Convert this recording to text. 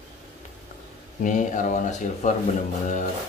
Ini arwana silver bener-bener